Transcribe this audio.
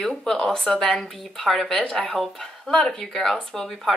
You will also then be part of it. I hope a lot of you girls will be part.